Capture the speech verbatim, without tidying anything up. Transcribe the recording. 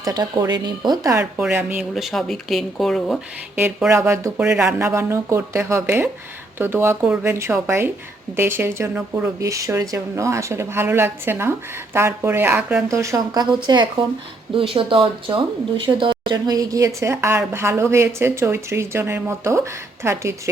নাস্তাটা করে নিব, তারপরে আমি এগুলো সবই ক্লিন করব। এরপর আবার দুপুরে রান্না বান্নাও করতে হবে। তো দোয়া করবেন সবাই দেশের জন্য, পুরো বিশ্বের জন্য। আসলে ভালো লাগছে না। তারপরে আক্রান্তর সংখ্যা হচ্ছে এখন দুইশো দশ জন, দুইশো দশ জন হয়ে গিয়েছে, আর ভালো হয়েছে চৌত্রিশ জনের মতো, থার্টি থ্রি।